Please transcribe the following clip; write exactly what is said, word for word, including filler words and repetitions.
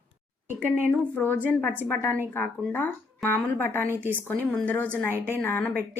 ఇక్కడ నేను ఫ్రోజన్ పచ్చి బఠానీ కాకుండా మామూలు బఠానీ తీసుకొని ముందు రోజు నైటే నానబెట్టి.